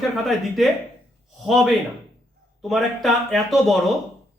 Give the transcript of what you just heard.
খাতায় দিতে হবে না। তোমার একটা এত বড়।